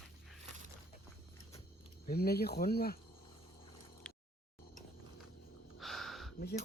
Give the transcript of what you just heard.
เฮ้ย มันไม่ใช่คนว่ะ ไม่ใช่